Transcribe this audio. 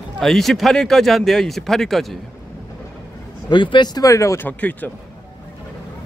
아, 28일까지 한대요. 28일까지. 여기 페스티벌이라고 적혀 있잖아.